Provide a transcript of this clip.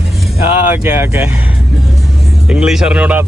Okay. English അറിഞ്ഞൂടാ.